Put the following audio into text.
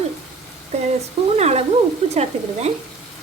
Spoon அளவு உப்பு சேர்த்துக்கிடுவேன்.